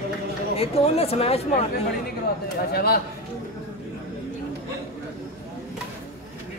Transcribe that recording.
एक तो उन्हें स्मैश मारनी। शाबाश।